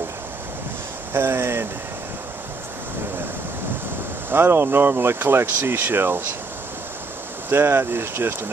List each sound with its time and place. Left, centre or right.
1.1 s speech: right
4.3 s speech: right
7.4 s speech: right